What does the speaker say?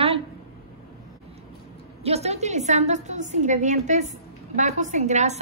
Yo estoy utilizando estos ingredientes bajos en grasa.